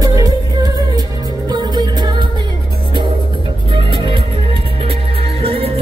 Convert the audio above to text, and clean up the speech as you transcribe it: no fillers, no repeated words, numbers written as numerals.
What do we call it? What do we call it?